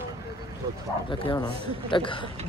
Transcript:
Tak jo, no. Tak.